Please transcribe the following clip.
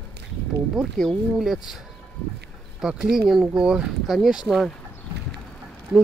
По уборке улиц, по клинингу. Конечно,